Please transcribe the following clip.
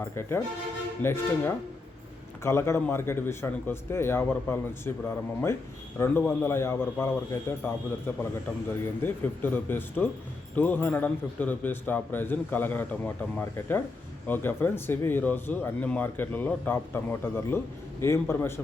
Market. Next ఇంకా Kalakada market విషయానికి వస్తే 50 రూపాయల నుంచి ప్రారంభమై 250 రూపాయల వరకు అయితే టాప్ ధర పలకటం జరిగింది. ₹50 to ₹250 top price in Kalakada tomato market. Okay friends, ఇవి ఈరోజు అన్ని మార్కెట్లలో టాప్ టమోటా ధరలు. ఈ ఇన్ఫర్మేషన్.